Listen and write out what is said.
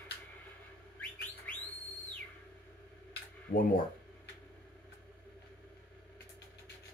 One more.